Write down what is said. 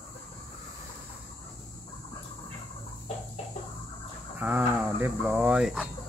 อ้าว เรียบร้อย